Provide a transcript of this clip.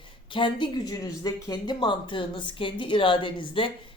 Kendi gücünüzle, kendi mantığınız, kendi iradenizle.